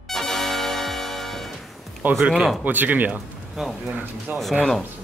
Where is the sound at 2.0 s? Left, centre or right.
Right.